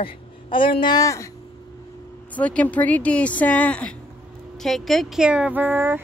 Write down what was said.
Other than that, it's looking pretty decent. Take good care of her.